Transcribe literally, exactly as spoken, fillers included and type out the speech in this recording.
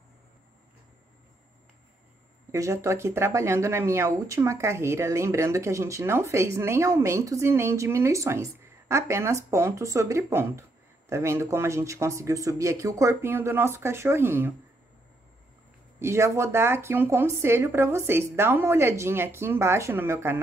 Eu já tô aqui trabalhando na minha última carreira, lembrando que a gente não fez nem aumentos e nem diminuições, apenas ponto sobre ponto. Tá vendo como a gente conseguiu subir aqui o corpinho do nosso cachorrinho? E já vou dar aqui um conselho pra vocês, dá uma olhadinha aqui embaixo no meu canal.